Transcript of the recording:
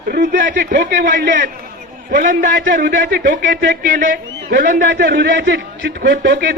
हृदयाचे ठोके वाढले आहेत. फलंदाच्या हृदयाचे ठोके चेक केले, गोलंदाच्या हृदयाचे ठोके.